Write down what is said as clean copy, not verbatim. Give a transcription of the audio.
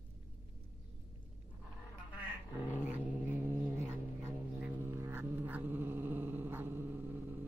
(no speech)